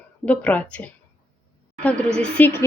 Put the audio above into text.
До праці. Так, друзі, сік.